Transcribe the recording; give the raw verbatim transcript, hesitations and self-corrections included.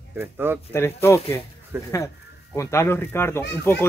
Tres toques. Tres toques. Contanos, Ricardo, un poco.